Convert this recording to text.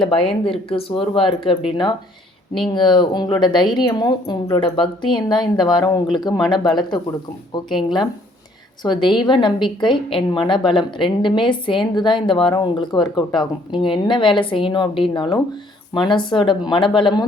பயந்து இருக்குது, சோர்வாக இருக்குது அப்படின்னா நீங்கள் உங்களோட தைரியமும் உங்களோட பக்தியும் தான் இந்த வாரம் உங்களுக்கு மனபலத்தை கொடுக்கும். ஓகேங்களா? ஸோ தெய்வ நம்பிக்கை என் மனபலம் ரெண்டுமே சேர்ந்து தான் இந்த வாரம் உங்களுக்கு ஒர்க் அவுட் ஆகும். நீங்கள் என்ன வேலை செய்யணும் அப்படின்னாலும் மனசோட மனபலமும்.